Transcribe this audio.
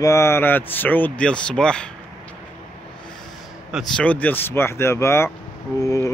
راه 9 ديال الصباح، 9 ديال الصباح دابا.